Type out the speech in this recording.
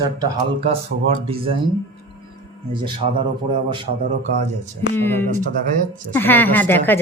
একটা হালকা sober design, এই যে সাদার ওপরে আবার সাদারও কাজ আছে। সাদার কাজটা দেখা যাচ্ছে? হ্যাঁ, দেখা।